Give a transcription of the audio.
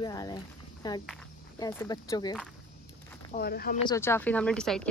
हाल है यहाँ ऐसे बच्चों के। और हमने सोचा, फिर हमने डिसाइड किया।